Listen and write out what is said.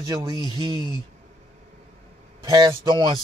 He passed on.